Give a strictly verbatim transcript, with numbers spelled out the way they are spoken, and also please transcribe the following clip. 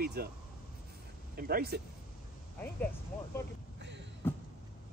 Weeds up. Embrace it. I ain't that smart. Fucking.